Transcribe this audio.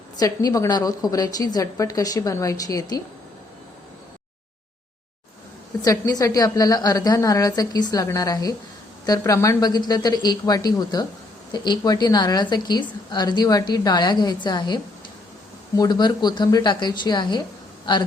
चटणी बघणार आहोत खोबऱ्याची झटपट कशी बनवायची आहे ती. चटणीसाठी आपल्याला अर्ध्या नारळाचा किस लागणार आहे. तर प्रमाण बघितलं तर एक वाटी होतं. तर एक वाटी नारळाचा किस, अर्धी वाटी डाळ्या घ्यायचा आहे, मूठभर कोथिंबीर टाकायची आहे.